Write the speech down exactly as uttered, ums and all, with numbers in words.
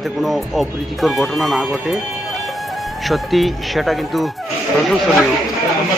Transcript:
কোনো অপ্রীতিকর ঘটনা না ঘটে, সত্যি সেটা কিন্তু প্রশংসনীয়।